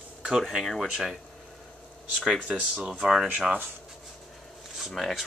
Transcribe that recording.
Coat hanger, which I scraped this little varnish off. This is my ex.